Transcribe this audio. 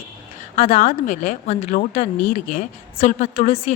ಅದಾದಮೇಲೆ ಒಂದು ಲೋಟ ನೀರಿಗೆ ಸ್ವಲ್ಪ ತುಳಸಿ.